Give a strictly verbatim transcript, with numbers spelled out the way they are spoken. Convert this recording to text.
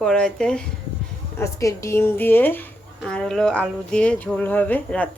কড়াইতে আজকে ডিম দিয়ে আর হলো আলু দিয়ে ঝোল হবে রাতে।